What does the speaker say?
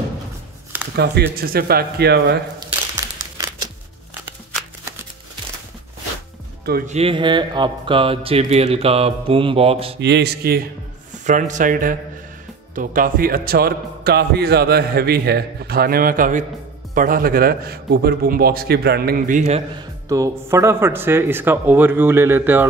तो काफ़ी अच्छे से पैक किया हुआ है। तो ये है आपका JBL का बूम बॉक्स। ये इसकी फ्रंट साइड है। तो काफ़ी अच्छा और काफ़ी ज़्यादा हैवी है, उठाने में काफ़ी बड़ा लग रहा है। ऊपर बूम बॉक्स की ब्रांडिंग भी है। तो फटाफट से इसका ओवरव्यू ले लेते हैं और।